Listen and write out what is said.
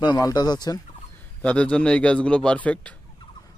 আপনার মালটা চাচ্ছেন তাদের জন্য এই গাছগুলো পারফেক্ট।